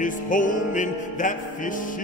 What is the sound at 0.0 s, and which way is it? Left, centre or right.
Music, centre.